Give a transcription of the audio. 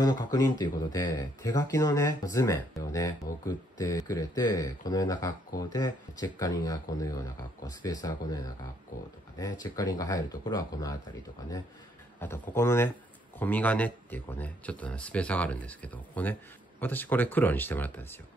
の確認ということで、手書きのね、図面をね、送ってくれて、このような格好で、チェッカリンがこのような格好、スペーサーはこのような格好とかね、チェッカリンが入るところはこの辺りとかね、あとここのね、込み金っていうこうね、ちょっとね、スペーサーがあるんですけど、ここね、私これ黒にしてもらったんですよ。